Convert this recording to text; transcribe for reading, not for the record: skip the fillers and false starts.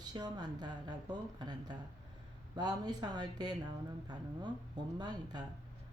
시험한다 라고 말한다. 마음이 상할 때 나오는 반응은 원망이다.